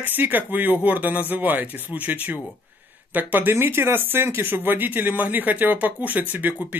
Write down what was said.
Такси, как вы ее гордо называете, в случае чего. Так поднимите расценки, чтобы водители могли хотя бы покушать себе купить.